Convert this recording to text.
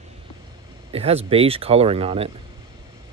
It has beige coloring on it.